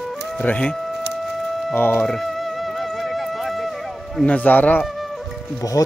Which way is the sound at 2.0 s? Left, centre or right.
Centre.